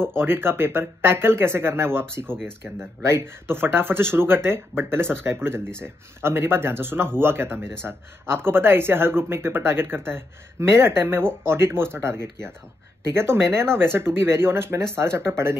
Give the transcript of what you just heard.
Audit का paper tackle कैसे करना है वो आप सीखोगे इसके अंदर, राइट। तो फटाफट से शुरू करते हैं, बट पहले सब्सक्राइब करो जल्दी से। अब मेरी बात ध्यान से सुना, हुआ क्या था मेरे साथ। आपको पता है आईसीएआई हर ग्रुप में एक पेपर टारगेट करता है। मेरे अटेम्प्ट में वो ऑडिट में उसने टारगेट किया था, ठीक है। तो मैंने ना वैसे to be very honest मैंने सारे चैप्टर पढ़े नहीं।